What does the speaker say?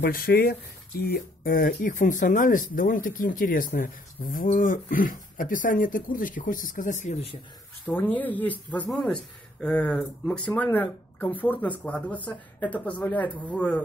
Большие, и их функциональность довольно-таки интересная. В описании этой курточки хочется сказать следующее, что у нее есть возможность максимально комфортно складываться. Это позволяет в